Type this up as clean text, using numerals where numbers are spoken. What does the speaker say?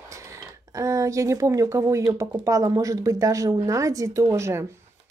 Я не помню, у кого ее покупала, может быть, даже у Нади тоже.